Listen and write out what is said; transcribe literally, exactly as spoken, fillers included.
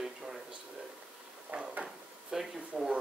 Joining us today. Um, thank you for.